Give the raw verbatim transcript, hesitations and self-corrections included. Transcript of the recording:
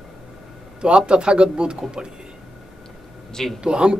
तो आप तथागत बुद्ध को पढ़िए। जी। तो हम।